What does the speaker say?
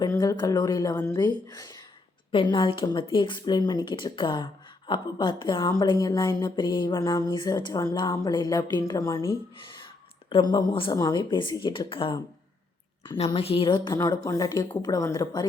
பெண்கள் கல்லூரியில் வந்து பெண் ஆதிக்கம் பற்றி எக்ஸ்பிளைன் பண்ணிக்கிட்டு இருக்கா. அப்போ பார்த்து ஆம்பளைங்கெல்லாம் என்ன பெரிய இவனா, மீசை வச்சவன்லாம் ஆம்பளை இல்லை அப்படின்ற மாதிரி ரொம்ப மோசமாகவே பேசிக்கிட்டு இருக்கா. நம்ம ஹீரோ தன்னோட பொண்டாட்டியை கூப்பிட வந்திருப்பார்.